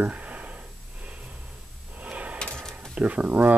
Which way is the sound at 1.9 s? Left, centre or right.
Right.